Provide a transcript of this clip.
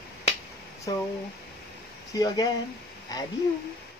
So, see you again. Adieu!